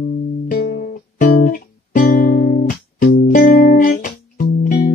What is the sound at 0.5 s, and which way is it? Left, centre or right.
Music, left.